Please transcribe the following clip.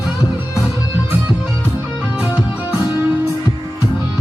(no speech)